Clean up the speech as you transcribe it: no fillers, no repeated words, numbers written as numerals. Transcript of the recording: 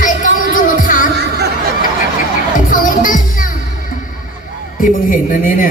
ช้กล้องจุลทรรศน์ ของไอ้เติ้ลน่ะ ที่มึงเห็นอันนี้เนี่ย